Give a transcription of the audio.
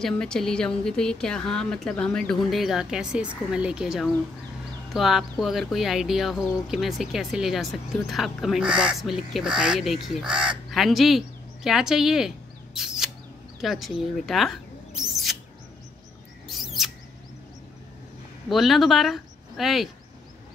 जब मैं चली जाऊंगी तो ये क्या, हाँ मतलब हमें ढूंढेगा, कैसे इसको मैं लेके जाऊं। तो आपको अगर कोई आइडिया हो कि मैं इसे कैसे ले जा सकती हूँ तो आप कमेंट बॉक्स में लिख के बताइए। देखिए, हाँ जी, क्या चाहिए, क्या चाहिए बेटा, बोलना दोबारा। ऐ।